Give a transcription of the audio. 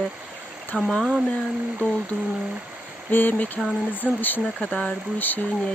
Tamamen dolduğunu ve mekanınızın dışına kadar bu ışığın.